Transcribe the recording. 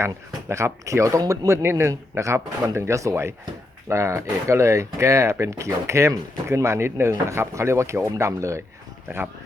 กันนะครับ เขียวต้องมืดๆนิดนึงนะครับ มันถึงจะสวย เอกก็เลยแก้เป็นเขียวเข้มขึ้นมานิดนึงนะครับเขาเรียกว่าเขียวอมดำเลยนะครับ